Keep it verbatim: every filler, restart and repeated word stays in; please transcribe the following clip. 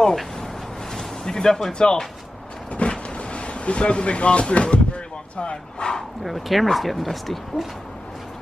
Oh, you can definitely tell this hasn't been gone through in a very long time. Yeah, the camera's getting dusty.